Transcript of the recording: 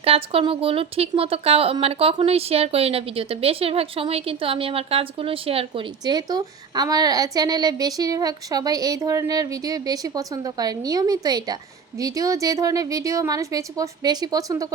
কাজকর্মগুলো ঠিক মতো মানে কখনোই শেয়ার করি না ভিডিওতে। বেশিরভাগ সময় কিন্তু আমি আমার কাজগুলো শেয়ার করি, যেহেতু আমার চ্যানেলে বেশিরভাগ সবাই এই ধরনের ভিডিও বেশি পছন্দ করে। নিয়মিত এটা ভিডিও, যে ধরনের ভিডিও মানুষ বেশি বেশি পছন্দ করে।